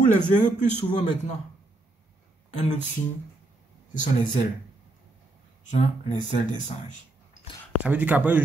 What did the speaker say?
Vous les verrez plus souvent maintenant. Un autre signe, ce sont les ailes. Genre les ailes des anges. Ça veut dire qu'après.